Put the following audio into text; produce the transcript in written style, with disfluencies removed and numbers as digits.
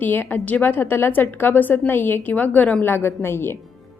अजिबात हाताला चटका बसत नाहीये किंवा गरम लागत नाहीये.